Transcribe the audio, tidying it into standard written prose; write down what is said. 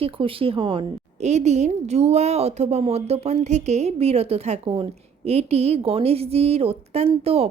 খুশি হন। এদিন জুয়া অথবা মদ্যপান থেকে বিরত থাকুন। এটি গণেশজির অত্যন্ত।